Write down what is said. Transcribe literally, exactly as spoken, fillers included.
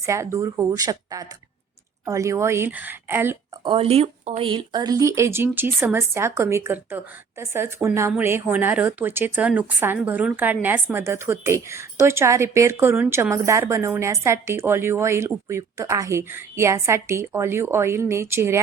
दूर होऊ शकतात. Olive oil L olive oil early एजिंगची समस्या कमी करतं. तसंच उन्हामुळे होणारं त्वचेचं नुकसान भरून काढण्यास मदत होते. त्वचा रिपेअर करून चमकदार बनवण्यासाठी ऑलिव्ह ऑइल उपयुक्त आहे. यासाठी ऑलिव्ह ऑइलने चेहऱ्या.